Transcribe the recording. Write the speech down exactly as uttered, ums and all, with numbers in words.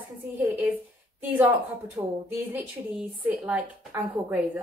As you can see here is these aren't crop at all. These literally sit like ankle grazers.